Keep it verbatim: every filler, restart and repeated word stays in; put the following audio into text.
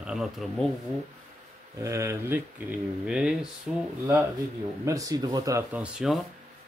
Un autre mot, vous euh, l'écrivez sous la vidéo. Merci de votre attention.